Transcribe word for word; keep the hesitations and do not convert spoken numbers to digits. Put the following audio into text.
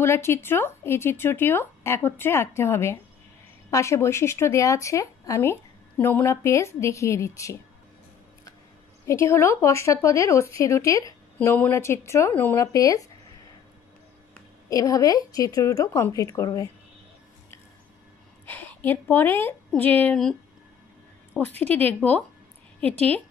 চিত্র, এই চিত্রটিও একত্রে আঁকতে হবে। পাশে বৈশিষ্ট্য দেয়া আছে, আমি নমুনা পেজ দেখিয়ে দিচ্ছি। এটি হলো পশ্চাৎপদের অস্থি দুটির নমুনা চিত্র, নমুনা পেজ। এভাবে চিত্র দুটো কমপ্লিট করবে। এরপরে যে অস্থিটি দেখব এটি।